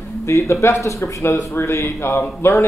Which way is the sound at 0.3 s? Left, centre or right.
Left.